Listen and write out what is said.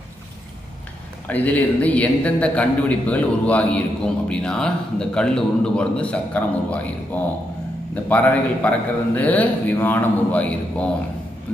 இதிலிருந்து எந்தெந்த கண்டுபிடிப்புகள் உருவாகி இருக்கும் அப்படின்னா, இந்த கல் உருண்டு போகிறது சக்கரம் உருவாகி இருக்கும், இந்த பறவைகள் பறக்கிறது வந்து விமானம் உருவாகி இருக்கும்.